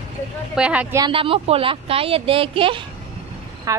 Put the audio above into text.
Pues aquí andamos por las calles de qué. A